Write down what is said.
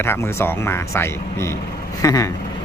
ระทะมือสองมาใส่นี่